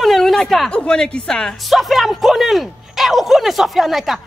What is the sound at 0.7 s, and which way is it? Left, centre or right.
Speech, centre.